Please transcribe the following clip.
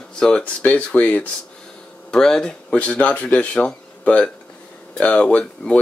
So it's basically, it's bread, which is not traditional, but what